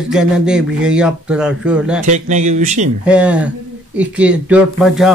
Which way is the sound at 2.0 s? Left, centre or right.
Right.